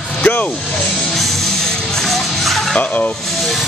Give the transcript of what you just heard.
Go. Uh-oh.